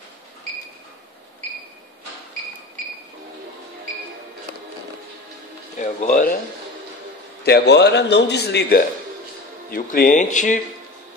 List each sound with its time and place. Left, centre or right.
5.8 s speech: left
7.4 s a man's voice: left